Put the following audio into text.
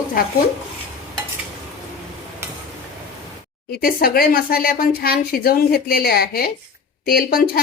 झाकून. इथे सगळे मसाले आपण छान शिजवून घेतलेले आहे. तेल पण छान.